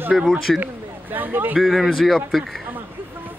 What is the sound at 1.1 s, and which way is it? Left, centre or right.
Speech, right.